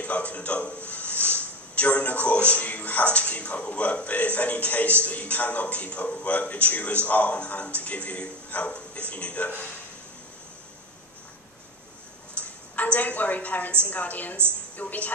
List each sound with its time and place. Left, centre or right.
0.0 s a man's voice: left
12.4 s a woman's voice: left